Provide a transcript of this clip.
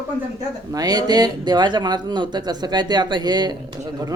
नाही, ते देवाच्या मनात नव्हतं. कसं काय ते आता हे घडून.